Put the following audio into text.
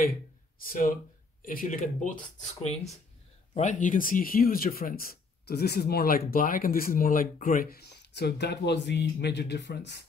So if you look at both screens, right, you can see a huge difference. So this is more like black and this is more like gray. So that was the major difference.